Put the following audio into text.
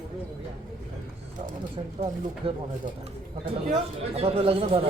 Centre आणि look म्हणायचं आता. आता आपलं लग्न झालं.